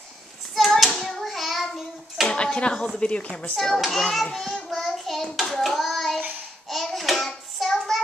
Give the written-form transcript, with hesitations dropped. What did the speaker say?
So you have new toys. And I cannot hold the video camera still with you on me. Everyone can join and have so much.